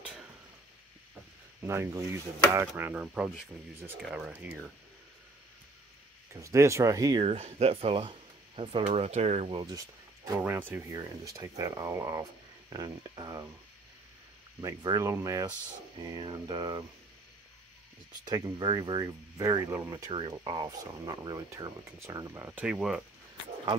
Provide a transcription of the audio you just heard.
I'm not even going to use the die grinder. I'm probably just going to use this guy right here. Because this right here, that fella right there will just go around through here and just take that all off and make very little mess, and it's taking very, very, very little material off, so I'm not really terribly concerned about it. I tell you what, I'll